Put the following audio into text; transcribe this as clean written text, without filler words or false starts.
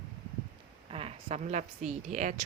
สำหรับสีที่แอด